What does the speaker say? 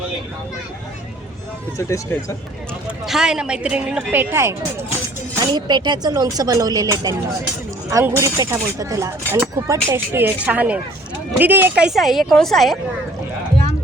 त्याचा टेस्ट घ्यायचा. हा आहे ना मैत्रिणीनं, पेठा आहे आणि हे पेठ्याचं लोणचं बनवलेलं आहे त्यांनी. अंगुरी पेठा बोलतात त्याला आणि खूपच टेस्टी आहे, छान आहे. दीदी, ये कैसा है? ये कौन सा है?